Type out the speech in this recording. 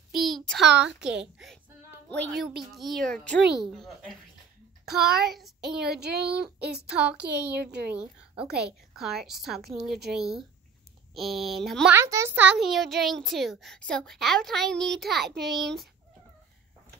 Be talking when you be your dream. Cards in your dream is talking in your dream. Okay, cards talking in your dream. And monsters talking in your dream too. So every time you type dreams,